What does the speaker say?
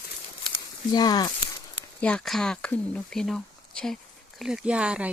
หญ้าคาขึ้นเนาะพี่น้อง ใช่ เขาเรียกหญ้าอะไร